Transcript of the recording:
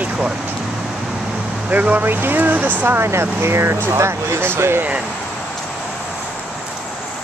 Court. They're going to redo the sign up here to back in the den.